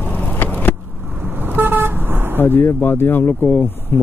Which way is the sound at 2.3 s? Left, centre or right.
Left.